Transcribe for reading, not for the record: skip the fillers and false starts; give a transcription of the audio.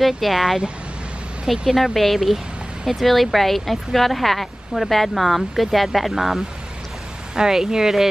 Good dad, taking our baby. It's really bright. I forgot a hat. What a bad mom. Good dad, bad mom. All right, here it is.